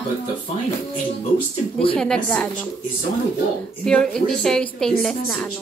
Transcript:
But the final and most important message is on a wall in the Pure, hindi siya yung stainless na ano.